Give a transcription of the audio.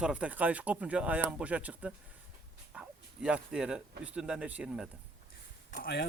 Taraftaki kayış kopunca ayağım boşa çıktı. Yattı yere. Üstünden hiç inmedim. Ayağın.